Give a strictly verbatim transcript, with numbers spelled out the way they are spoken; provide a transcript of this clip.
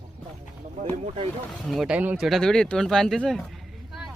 लय मोठा आहे तो. मोठा आहे मग, छोटा थोडी. तोंड पान त्याचं.